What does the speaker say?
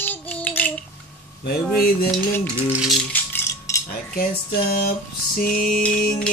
My rhythm and blues. I can't stop singing.